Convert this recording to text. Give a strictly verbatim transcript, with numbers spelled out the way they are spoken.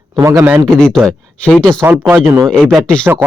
তোমাকে ম্যানকে দিতে হয়। সেইটা সলভ করার জন্য এই প্র্যাকটিসটা।